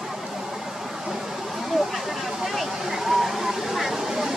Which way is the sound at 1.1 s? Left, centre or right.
Centre.